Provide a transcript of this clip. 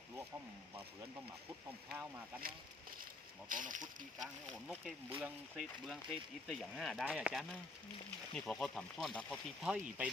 ลวกพ่อมมาเผือนพ่อมมาพุทธพ่อมข้าวมากันนะ หมอตอนพุทธที่กลางเนี่ยโอ้นกแค่เบืองเศษเบืองเศษอีแต่อย่างห้าได้อาจารย์นะ นี่พอเขาทำส่วนถ้าเขาที่ไทยไป